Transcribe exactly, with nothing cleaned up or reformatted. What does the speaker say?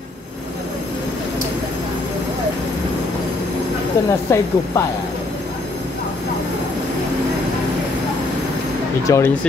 真的 say goodbye 啊！你九零四。